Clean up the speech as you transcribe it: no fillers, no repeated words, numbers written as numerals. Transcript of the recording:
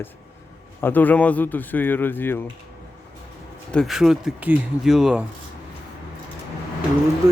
А то вже мазуту все і роз'їло. Так що такі діла.